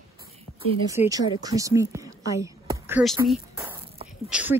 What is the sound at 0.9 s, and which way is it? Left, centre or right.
A woman's voice, centre.